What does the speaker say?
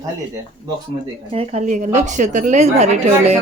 खाली त्या बॉक्स मध्ये खाली. हे खाली आहे का? लक्ष तर लयच भारी ठेवलंय.